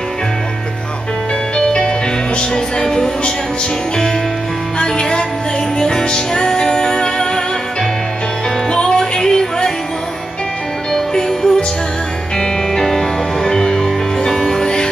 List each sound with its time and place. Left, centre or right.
1.6 s music: left
4.7 s music: centre
8.6 s music: left
10.9 s music: centre